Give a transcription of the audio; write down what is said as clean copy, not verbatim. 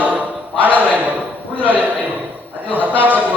ಪಾಡಗರ ಐವರು, ಪುಳಿರಾಳಿ ಐವರು, ಅದು 14.